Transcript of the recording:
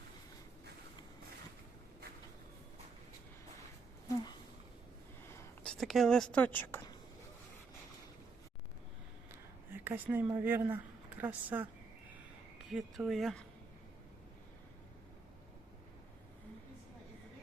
Це такий листочок. Якась неймовірна краса квітує.